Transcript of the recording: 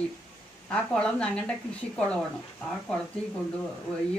ആ കുളം ഞങ്ങളുടെ കൃഷിക്കുളമാണ്. ആ കുളത്തിൽ കൊണ്ടുപോയി.